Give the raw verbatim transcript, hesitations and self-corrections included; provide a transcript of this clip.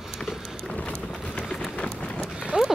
Ooh.